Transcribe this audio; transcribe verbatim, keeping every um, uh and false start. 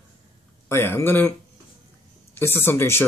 Oh yeah, I'm gonna... This is something sure.